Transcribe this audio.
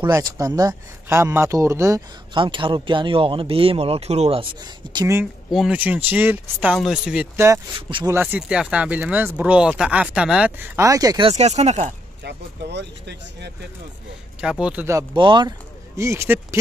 Qulay chiqqanda ham motorni, ham korobkani yog'ini bemalol ko'raverasiz. 2013-yil стальной цвет da ushbu Lacetti avtomobilimiz 1.6 avtomat. Aka, краска si qanaqa? Kapotda bor, ikkita kichkina пятно si bor. Kapotida bor и ikkita.